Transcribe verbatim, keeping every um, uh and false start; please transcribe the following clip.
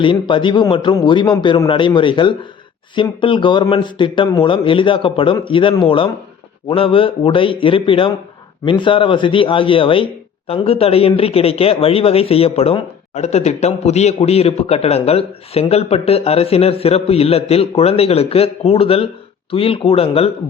பதிவு மற்றும் உரிமம் பெறும் நடைமுறைகள் சிம்பிள் கவர்னன்ஸ் திட்டம் மூலம் எளிதாக்கப்படும். இதன் மூலம் உணவு, உடை, இருப்பிடம், மின்சார வசதி ஆகியவை தங்கு தடையின்றி கிடைக்க வழிவகை செய்யப்படும். அடுத்த திட்டம் புதிய குடியிருப்பு கட்டடங்கள். செங்கல்பட்டு அரசினர் சிறப்பு இல்லத்தில் குழந்தைகளுக்கு கூடுதல் துயில் கூடங்கள்.